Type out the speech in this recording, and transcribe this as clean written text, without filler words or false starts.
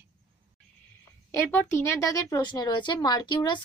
এরপর 3-এর দাগের প্রশ্নে রয়েছে মার্কিউরাস